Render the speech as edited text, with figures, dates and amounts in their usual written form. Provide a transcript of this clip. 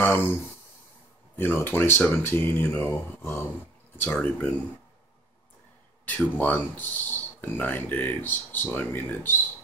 You know, 2017, you know, it's already been 2 months and 9 days. So, I mean, it's